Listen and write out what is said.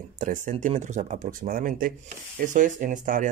3 centímetros aproximadamente. Eso es en esta área.